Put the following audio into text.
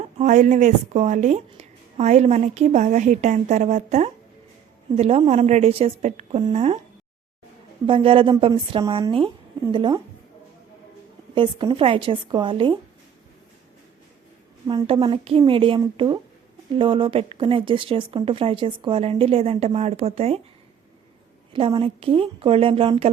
ఆయిల్ని వేసుకోవాలి. ఆయిల్ మనకి బాగా హీట్ అయిన తర్వాత ఇందులో మనం రెడీ చేసి పెట్టుకున్న బంగాళాదుంప మిశ్రమాన్ని ఇందులో వేసుకుని ఫ్రై చేసుకోవాలి. మంట మనకి మీడియం టు లోలో పెట్టుకుని అడ్జస్ట్ చేసుకుంటూ ఫ్రై చేసుకోవాలండి, లేదంటే మాడిపోతాయి. ఇలా మనకి golden brown colour.